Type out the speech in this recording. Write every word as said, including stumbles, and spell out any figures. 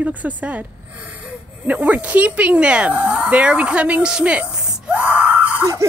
You look so sad. No, we're keeping them. They're becoming Schmidts.